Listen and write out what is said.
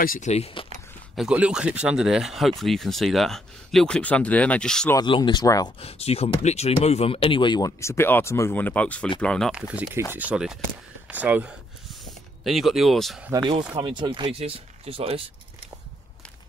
Basically, they've got little clips under there. Hopefully you can see that. Little clips under there, and they just slide along this rail. So you can literally move them anywhere you want. It's a bit hard to move them when the boat's fully blown up because it keeps it solid. So then you've got the oars. Now the oars come in two pieces, just like this.